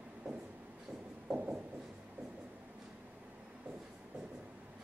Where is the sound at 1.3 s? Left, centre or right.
Centre.